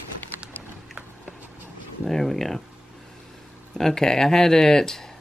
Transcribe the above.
There we go. Okay, I had it.